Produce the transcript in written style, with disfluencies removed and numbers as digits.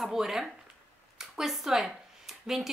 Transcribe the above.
Sapore. Questo è 22.